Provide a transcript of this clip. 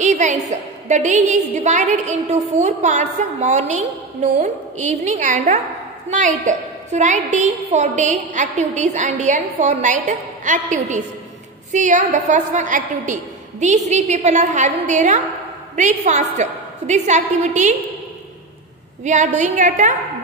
Events. The day is divided into four parts: morning, noon, evening and night. So write D for day activities and N for night activities. See here the first one activity. These three people are having their breakfast. So this activity we are doing at a